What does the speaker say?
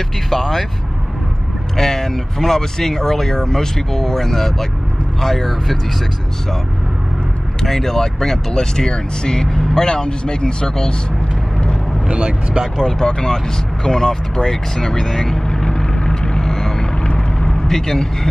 55, and from what I was seeing earlier, most people were in the like higher 56s. So I need to like bring up the list here and see. Right now I'm just making circles in like this back part of the parking lot, just cooling off the brakes and everything. Peeking.